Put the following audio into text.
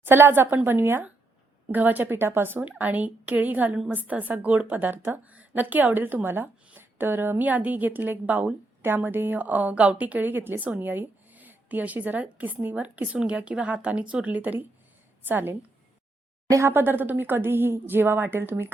चला आज आपण बनवूया गव्हाच्या पिठापासून आणि केळी घालून मस्त असा गोड पदार्थ, नक्की आवडेल तुम्हाला. तर मी आधी घेतले एक बाऊल, त्यामध्ये गावठी केळी घेतली सोनियारी, ती अशी जरा किसनीवर किसून घ्या किंवा हाताने चुरली तरी चालेल. आणि हा पदार्थ तुम्ही कधीही जेव्हा वाटेल तुम्ही.